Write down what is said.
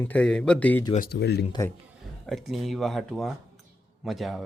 થઈ, બધી જ વસ્તુ વેલ્ડિંગ થાય. એટલી એવા હાટું આ મજા આવે.